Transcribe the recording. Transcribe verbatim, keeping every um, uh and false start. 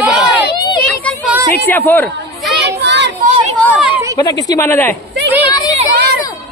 Six या four? बता किसकी माना जाए?